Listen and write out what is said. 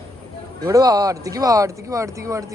ഇവിടെ വാ, അടുത്തേക്ക് വാ, അടുത്തേക്ക് വാ, അടുത്തേക്ക് വാ, അടുത്തേക്ക്.